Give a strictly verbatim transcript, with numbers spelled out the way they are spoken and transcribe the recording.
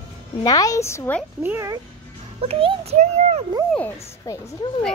Nice wet mirror. Look at the interior of this. Wait, is it over there?